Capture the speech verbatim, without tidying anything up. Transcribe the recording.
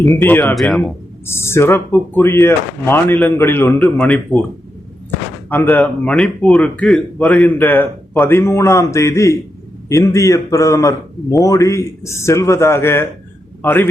இந்தியாவின் சிறப்புக்குரிய மாநிலங்களில் ஒன்று மணிப்பூர். அந்த மணிப்பூருக்கு வருகின்ற பதிமூணாம் தேதி இந்திய பிரதமர் மோடி செல்வதாக அறிவி.